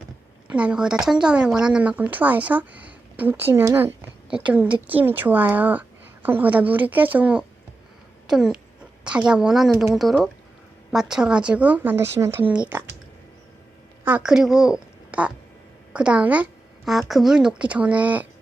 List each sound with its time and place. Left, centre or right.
0.5 s speech: centre
14.0 s a woman's voice: centre